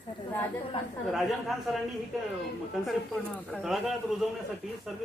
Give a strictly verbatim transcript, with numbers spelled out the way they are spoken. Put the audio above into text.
राजन खान सरांनी ही कन्सेप्ट तळागाळात रुजवण्यासाठी सर्व.